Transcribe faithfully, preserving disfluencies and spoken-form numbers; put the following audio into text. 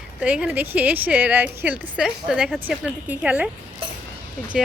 তো এখানে দেখি এসে এরা খেলতেছে, তো দেখাচ্ছি আপনাদের কি খেলে। যে।